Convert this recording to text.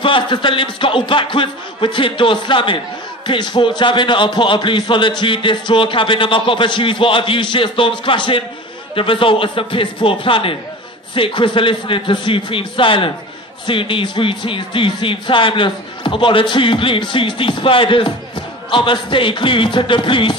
Burst as the limbs scuttle backwards with tin door slamming. Pitchfork jabbing at a pot of blue solitude, this straw cabin and my copper shoes, what have you, shitstorms crashing? The result of some piss poor planning. Sick Chris are listening to supreme silence. Soon these routines do seem timeless. And while the true gloom suits these spiders, I'ma stay glued to the blue.